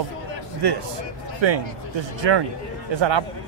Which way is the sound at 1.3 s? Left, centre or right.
Right.